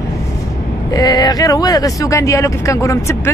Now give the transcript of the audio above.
غير هو السوقان ديالو كيف كنقولوا مثبت.